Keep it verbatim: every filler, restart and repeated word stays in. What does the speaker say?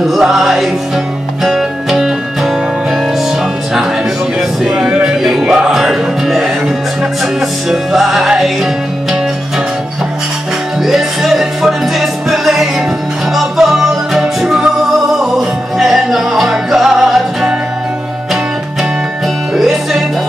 Life. Sometimes you think you are meant to survive. Is it for the disbelief of all the truth and our God? Is it